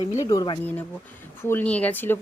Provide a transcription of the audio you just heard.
মিলে ডোর বানিয়ে নেব। ফুল নিয়ে গেছিলো।